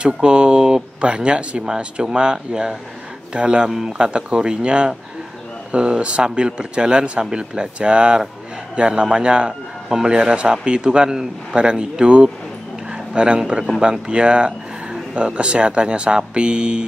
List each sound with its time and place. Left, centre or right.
0.0 s a man's voice: centre